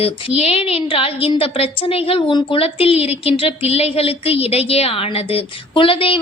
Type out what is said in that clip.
ஏனென்றால் இந்த பிரச்சனைகள் உன் குலத்தில் இருக்கின்ற பிள்ளைகளுக்கு இடையே ஆனது. குலதெய்வ.